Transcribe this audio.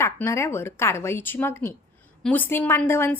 टाकणाऱ्यावर कारवाईची मागणी. मुस्लिम बांधवांचे.